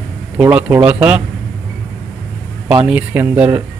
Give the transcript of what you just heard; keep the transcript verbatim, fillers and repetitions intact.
थोड़ा थोड़ा सा पानी इसके अंदर।